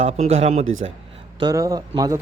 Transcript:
आपण घरामध्येच आहे. तर माझा.